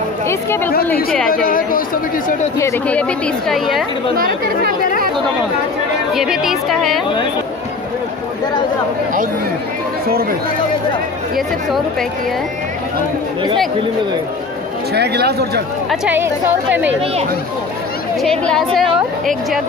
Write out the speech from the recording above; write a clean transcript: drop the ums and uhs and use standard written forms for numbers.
इसके बिल्कुल नीचे आ जाइए। ये देखिए, ये भी 30 का ही है, ये भी 30 का है। 100 रुपये। ये सिर्फ 100 रुपये की है। इसमें 6 गिलास और जग। अच्छा, ये 100 रुपये में 6 गिलास है और एक जग।